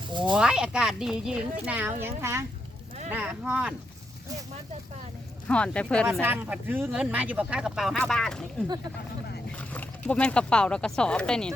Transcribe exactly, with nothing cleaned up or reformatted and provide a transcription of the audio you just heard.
โอ้ย อากาศดีหญิงสิหนาวยังคะหน้าฮ้อน ห่อนแต่เพิ่น ว่า นะ สร้างผัดถือเงินมาอยู่บ่ค่ากระเป๋าห้าบาทนี่ บ่แม่นกระเป๋าดอกกระสอบได้นี่